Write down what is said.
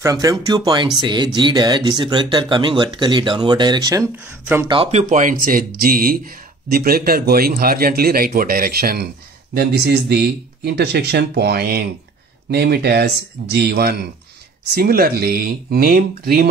From front view point say G dash, this is projector coming vertically downward direction. From top view point say G, the projector going horizontally rightward direction. Then this is the intersection point. Name it as G1. Similarly, name Riemann.